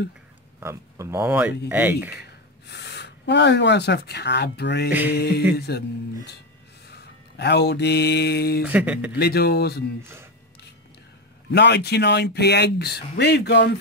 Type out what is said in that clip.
A Marmite egg. Well, you want to have Cadbury's and Aldi's and Lidl's and 99p eggs. We've gone